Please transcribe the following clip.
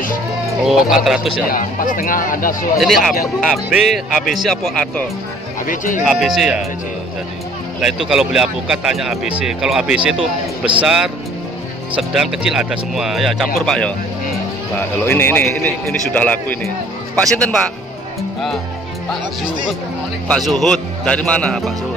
Oh, 400 ya. Ya, 4,5 ada. Ini A, B, ABC apa atau? ABC. ABC ya itu jadi. Nah, itu kalau beli alpukat tanya ABC. Kalau ABC itu besar, sedang, kecil ada semua ya, campur Pak ya. Nah, kalau ini sudah laku ini. Pak sinten, Pak? Pak Zuhud. Pak Zuhud dari mana Pak Zuhud?